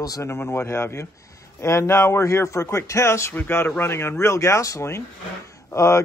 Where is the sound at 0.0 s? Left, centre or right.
Left.